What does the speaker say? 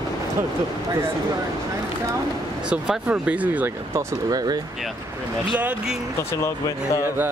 So Pfeiffer basically is like a Tosilog, right, Ray? Yeah, pretty much. Vlogging! Tosilog with